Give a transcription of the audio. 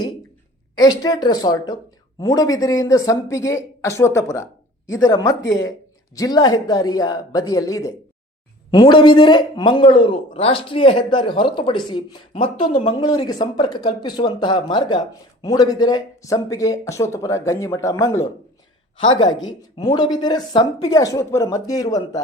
Estate resort ಮೂಡಬಿದಿರೆಯಿಂದ ಸಂಪಿಗೆ ಅಶ್ವತ್ಥಪುರ ಇದರ ಮಧ್ಯೆ ಜಿಲ್ಲಾ ಹೆದ್ದಾರಿಯ ಬದಿಯಲ್ಲಿ ಇದೆ. ಮೂಡಬಿದಿರೆ ಮಂಗಳೂರು ರಾಷ್ಟ್ರೀಯ ಹೆದ್ದಾರಿ ಹೊರತುಪಡಿಸಿ ಮತ್ತೊಂದು ಮಂಗಳೂರಿಗೆ ಸಂಪರ್ಕ ಕಲ್ಪಿಸುವಂತಹ ಮಾರ್ಗ ಮೂಡಬಿದಿರೆ ಸಂಪಿಗೆ ಅಶ್ವತ್ಥಪುರ ಗಂಜಿಮಠ ಮಂಗಳೂರು. ಹಾಗಾಗಿ ಮೂಡಬಿದಿರೆ ಸಂಪಿಗೆ ಅಶ್ವತ್ಥಪುರ ಮಧ್ಯೆ ಇರುವಂತಹ.